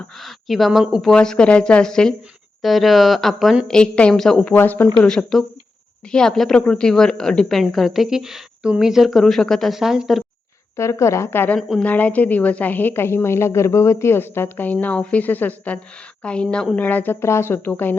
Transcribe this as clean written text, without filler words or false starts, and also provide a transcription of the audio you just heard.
किंवा मग उपवास करायचा असेल तर आपण एक टाईमचा उपवास पण करू शकतो. हे आपल्या प्रकृतीवर डिपेंड करते की तुम्ही जर करू शकत असाल तर करा, कारण उन्हाळ्याचे दिवस आहे. काही महिला गर्भवती असतात, काहींना ऑफिसेस असतात, काहींना उन्हाळ्याचा त्रास होतो, काहींना.